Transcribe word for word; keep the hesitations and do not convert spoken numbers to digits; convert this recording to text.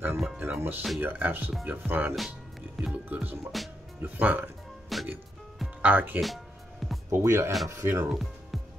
And I must say, you're absolutely, you're fine. You, you look good as a mother. You're fine. Like it, I can't. But we are at a funeral.